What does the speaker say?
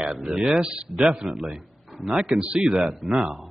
Yes, definitely. And I can see that now.